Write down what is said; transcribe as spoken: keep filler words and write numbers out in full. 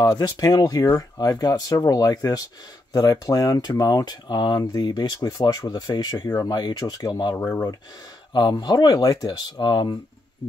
Uh, this panel here, I've got several like this that I plan to mount on the basically flush with the fascia here on my H O scale model railroad. Um, how do I light this? Um,